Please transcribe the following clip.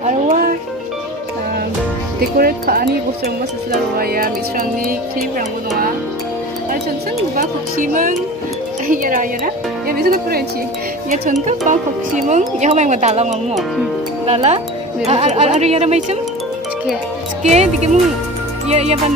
Aro ua decorate ka·ani bosturangba silsila donga, ia me·chikrangni clip-rangba donga. Aro chonchongipa koksiming, iara, iara. Ia mesokatpara. Ia chongipa koksiming, ia maima dala ong·a mo. Dala. Aro iara maichim? Chike. Chike, dakeming. Ia ban.